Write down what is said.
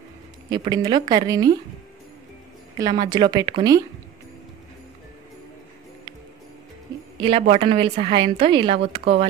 ఇప్పుడు ఇందులో కర్రీని ఇలా మధ్యలో పెట్టుకుని ఇలా బొటన వేలు సహాయంతో ఇలా ఒత్తుకోవాలి.